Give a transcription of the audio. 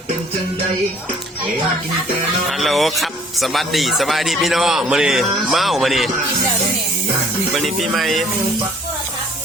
ฮัลโหลครับ สวัสดี สบายดีพี่น้อง ມື້ນີ້ເມົາ ມື້ນີ້ປີໃໝ່.